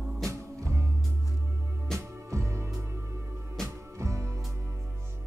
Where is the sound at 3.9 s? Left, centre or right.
Right.